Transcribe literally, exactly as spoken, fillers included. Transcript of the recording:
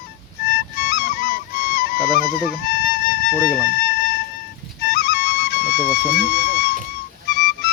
কাদার মধ্যে তো পড়ে গেলাম, দেখতে পাচ্ছেন।